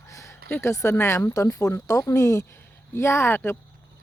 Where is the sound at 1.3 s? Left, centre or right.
Left.